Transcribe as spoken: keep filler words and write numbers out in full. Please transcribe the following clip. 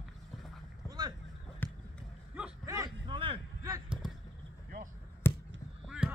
Još, ej! Još.